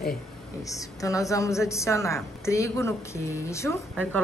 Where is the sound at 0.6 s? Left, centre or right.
Centre.